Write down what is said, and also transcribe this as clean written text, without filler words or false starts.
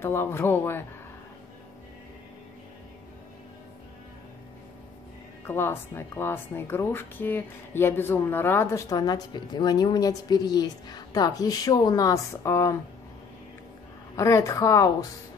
Лавровая. Классные, классные игрушки. Я безумно рада, что они у меня теперь есть. Так, еще у нас Red House.